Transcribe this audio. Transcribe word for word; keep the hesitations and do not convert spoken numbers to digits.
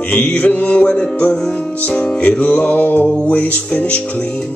Even when it burns, it'll always finish clean.